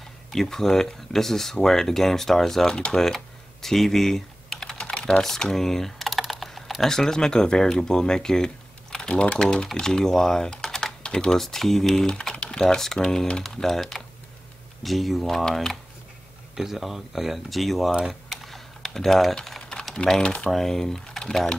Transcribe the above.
You put, this is where the game starts up. You put TV dot screen. Actually, let's make a variable, make it local GUI equals TV dot screen dot GUI. Is it all? Oh yeah, GUI dot mainframe dot.